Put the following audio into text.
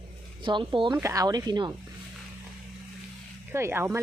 สองโปมันก็เอาได้พี่น้อง เคยเอามา